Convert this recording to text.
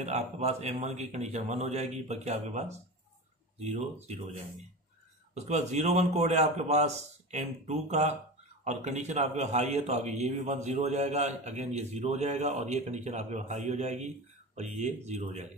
आपके पास M1 की condition 1 हो जाएगी, बाकी आपके पास 0 0 हो जाएंगे। उसके बाद 0 1 कोड है आपके पास M2 का और कंडीशन आपके हाई है तो आगे ये भी 1 0 हो जाएगा, अगेन ये 0 हो जाएगा और ये कंडीशन आपके हाई हो जाएगी और ये 0 हो जाएगी।